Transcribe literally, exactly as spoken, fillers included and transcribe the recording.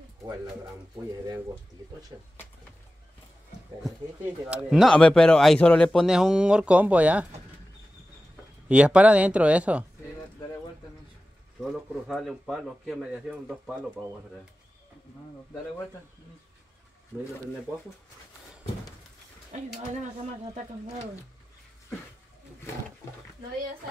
Pues la gran puya se ve angostito, che. Pero sí, sí, se va bien. No, pero ahí solo le pones un horcón, pues ya. Y es para adentro eso. Sí, dale vuelta, Micho. Solo cruzarle un palo aquí a mediación, dos palos para vos hacer. No, dale vuelta, Micho. ¿No lo tenés poco? Ay, no, la cama está cansado. No, ya.